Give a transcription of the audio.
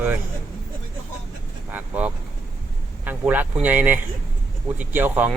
ย ฝากบอก ทางผู้หลักผู้ใหญ่แหน่ ผู้ที่เกี่ยวข้อง